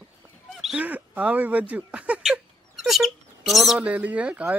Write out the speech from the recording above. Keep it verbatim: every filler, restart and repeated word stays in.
हाँ भाई बच्चू दो दो ले लिए खाए।